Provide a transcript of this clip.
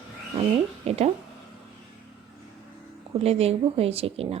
আমি এটা খুলে দেখব হয়েছে কিনা।